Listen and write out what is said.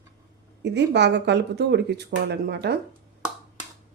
ఇది బాగా కలుపుతూ ఉడికించుకోవాలన్నమాట.